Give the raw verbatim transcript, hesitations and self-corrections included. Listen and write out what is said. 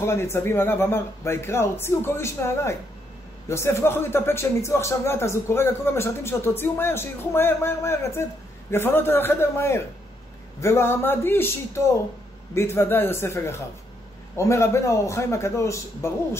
הניצבים עליו, אמר, ויקרא, הוציאו כל איש מעליי. יוסף לא יכול להתאפק שהם יצאו עכשיו לאט, אז הוא קורא לכל המשרתים שלו, תוציאו מהר, שילכו מהר, מהר, מהר, לצאת, לפנות את החדר מהר. ולא עמד איש איתו בהתוודע יוסף אל אחיו. אומר רבנו האור החיים הקדוש, ברור.